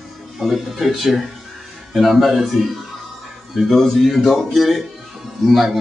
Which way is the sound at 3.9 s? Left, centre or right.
Centre.